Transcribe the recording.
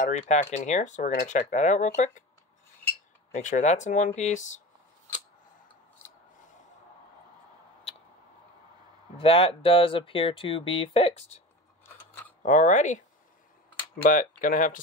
Battery pack in here, so we're going to check that out real quick. Make sure that's in one piece. That does appear to be fixed. Alrighty. But gonna have to